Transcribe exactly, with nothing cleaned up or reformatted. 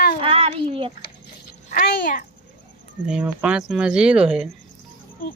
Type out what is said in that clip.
આ રહ્યું એક અહીંયા. એમાં પાંચમાં ઝીરો છે.